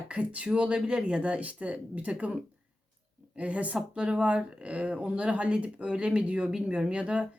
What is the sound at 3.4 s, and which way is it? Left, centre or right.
Speech, right.